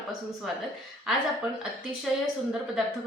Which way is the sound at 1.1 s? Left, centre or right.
Centre.